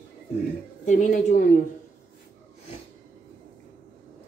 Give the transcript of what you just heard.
Termina Junior.